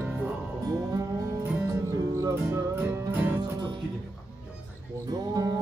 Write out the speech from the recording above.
この辛さ。ちょっと聞いてみようか。この。